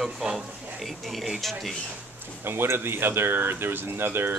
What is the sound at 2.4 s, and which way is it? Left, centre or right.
Speech, right.